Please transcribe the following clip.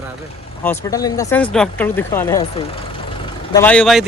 Hospital in the sense doctor को दिखाने ऐसे ही दवाई ववाई।